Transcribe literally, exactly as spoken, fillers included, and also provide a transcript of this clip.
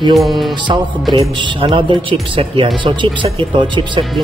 Yung South Bridge, another chipset yan. So chipset ito, chipset din.